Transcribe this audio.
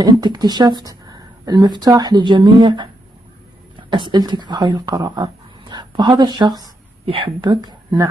أنت اكتشفت المفتاح لجميع أسئلتك في هاي القراءة. فهذا الشخص يحبك. نعم.